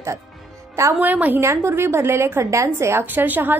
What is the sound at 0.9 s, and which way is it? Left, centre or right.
Speech, right.